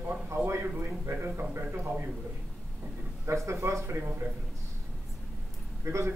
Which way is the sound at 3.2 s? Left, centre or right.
Right.